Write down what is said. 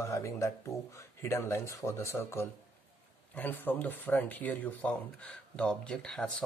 Having that two hidden lines for the circle, and from the front here you found the object has some.